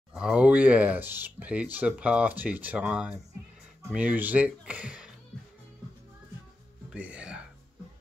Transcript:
Oh yes, pizza party time. Music, beer.